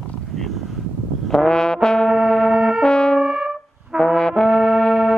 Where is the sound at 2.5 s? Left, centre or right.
Centre.